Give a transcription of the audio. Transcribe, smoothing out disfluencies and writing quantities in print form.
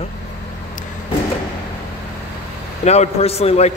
And I would personally like